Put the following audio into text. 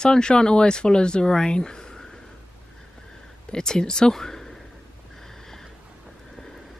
Sunshine always follows the rain. Bit of tinsel.